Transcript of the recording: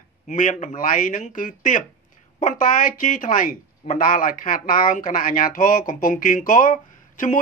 មានតម្លៃនឹងគឺទាប ប៉ុន្តែជីថ្លៃបណ្ដាលឲ្យខាតដើម គណៈអាជ្ញាធរកំពុងគៀងគរជាមួយ។